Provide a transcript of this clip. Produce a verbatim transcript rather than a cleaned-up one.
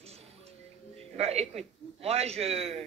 Bah écoute, moi je.